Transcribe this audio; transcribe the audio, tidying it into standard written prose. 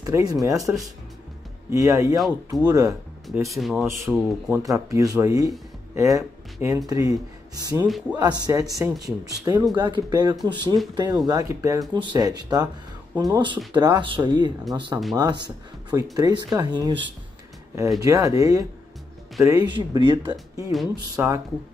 3 mestras, e aí a altura desse nosso contrapiso aí é entre 5 a 7 centímetros. Tem lugar que pega com 5, tem lugar que pega com 7, tá? O nosso traço aí, a nossa massa, foi 3 carrinhos de areia, 3 de brita e um saco.